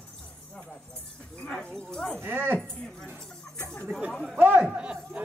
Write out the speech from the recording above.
Oi.